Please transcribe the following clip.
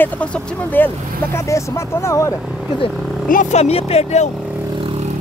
Passou por cima dele, na cabeça, matou na hora. Quer dizer, uma família perdeu.